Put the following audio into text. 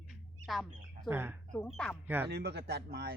ต่ำสูง สูงต่ำ ครับ อันนี้มันก็ตัดไม้